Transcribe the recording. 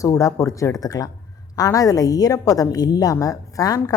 சூடாக பொரித்து எடுத்துக்கலாம். ஆனால் இதில் ஈரப்பதம் இல்லாமல் ஃபேன்.